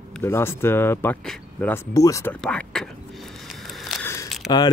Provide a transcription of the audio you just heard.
The last pack, the last booster pack. Allez.